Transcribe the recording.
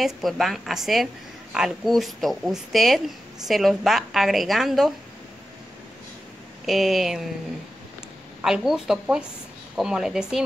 Pues van a ser al gusto. Usted se los va agregando al gusto, pues, como les decimos.